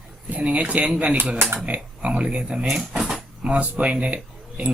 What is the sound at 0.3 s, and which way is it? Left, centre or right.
Speech, right.